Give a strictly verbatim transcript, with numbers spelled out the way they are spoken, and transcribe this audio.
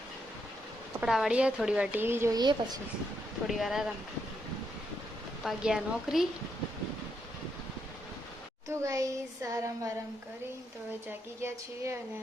કપડાં વાળીએ, થોડી વાર ટીવી જોઈએ, પછી થોડી વાર આરામ કરીએ. પપ્પા ગયા નોકરી. તો ગાઈઝ, આરામ આરામ કરી તો હવે જાગી ગયા છીએ અને.